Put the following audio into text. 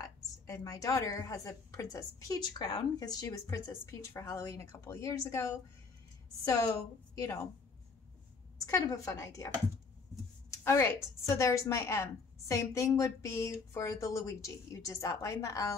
And my daughter has a Princess Peach crown because she was Princess Peach for Halloween a couple years ago. So, you know, it's kind of a fun idea. All right, so there's my M. Same thing would be for the Luigi. You just outline the L.